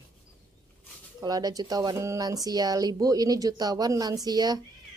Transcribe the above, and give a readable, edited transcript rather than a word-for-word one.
Kalau ada jutawan lansia Libu, ini jutawan lansia.